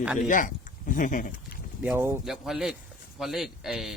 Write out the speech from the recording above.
อันนี้ ยาก เดี๋ยว เดี๋ยวพอเลขไอ